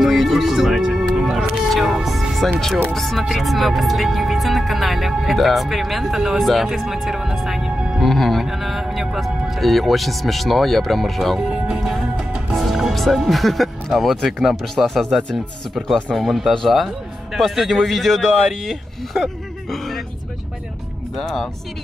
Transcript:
Просто знаете, вы можете. Санчоус. Посмотрите мое последнее видео на канале. Это эксперимент, оно снято и смонтировано Саней. У нее классно получается. И очень смешно, я прям ржал. Ссылка в описании. А вот и к нам пришла создательница супер классного монтажа последнего видео Дарьи. Да.